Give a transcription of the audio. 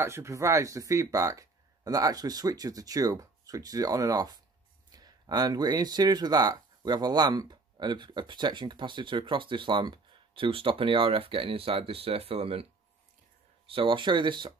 Actually provides the feedback, and that actually switches the tube, switches it on and off. And in series with that, we have a lamp and a protection capacitor across this lamp to stop any RF getting inside this filament. So I'll show you this.